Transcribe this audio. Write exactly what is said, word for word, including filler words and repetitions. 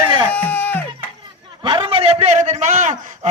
வரும்போது எப்படி வரும் தெரியுமா?